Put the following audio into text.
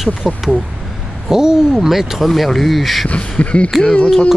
Ce propos. Oh, maître Merluche, que votre